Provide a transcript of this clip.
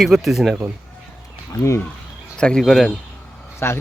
কি করতেছেন এখন? আমি চাকরি করেন? চাকরি।